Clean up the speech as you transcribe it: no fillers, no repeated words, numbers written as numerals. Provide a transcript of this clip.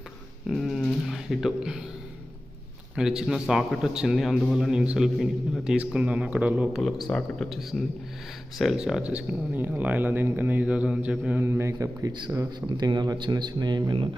ఇటు ఇది చిన్న సాకెట్ వచ్చింది, అందువల్ల నేను సెల్ఫ్ యూనిట్ ఇలా తీసుకున్నాను. అక్కడ లోపల ఒక సాకెట్ వచ్చేసింది, సెల్ చార్జెస్ కానీ అలా ఇలా దేనికైనా యూజ్ అవుతుందని చెప్పి makeup kits something అలా చిన్న చిన్న ఏమైనా.